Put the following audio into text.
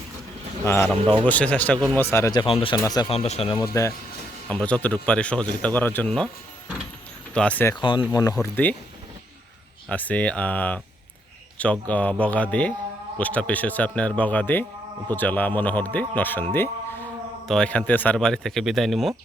আর আমরা অবশ্যই চেষ্টা করবো স্যারের যে ফাউন্ডেশন আছে, ফাউন্ডেশনের মধ্যে আমরা যতটুকু পারি সহযোগিতা করার জন্য। তো আছে এখন মনোহরদি আছে, চক বগাদি, পোস্ট অফিস হচ্ছে আপনার বগাদি, উপজেলা মনোহরদি, নরসিংদী। তো এখান থেকে স্যার বাড়ি থেকে বিদায় নিব।